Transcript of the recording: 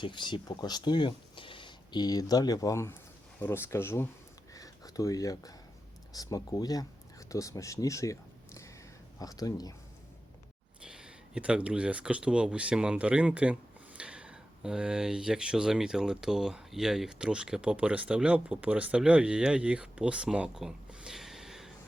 Їх всі покуштую і далі вам розкажу, хто і як смакує, хто смачніший, а хто ні. І так, друзі, скуштував усі мандаринки. Якщо замітили, то я їх трошки попереставляв я їх по смаку.